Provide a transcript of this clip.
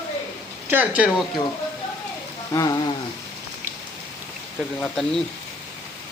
சரி சரி, okay okay. ஆ ஆ, தெரியுதுங்களா தண்ணி?